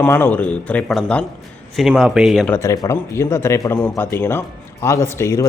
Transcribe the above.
ஒரு திரைப்படம் தான் சினிமா பேய் என்ற திரைப்படம். இந்த திரைப்படமும் பார்த்தீங்கன்னா ஆகஸ்ட்.